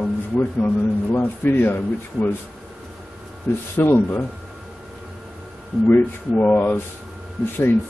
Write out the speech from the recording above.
I was working on in the last video, which was this cylinder, which was machined.